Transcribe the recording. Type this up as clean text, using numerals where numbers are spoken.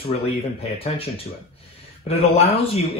to really even pay attention to it. But it allows you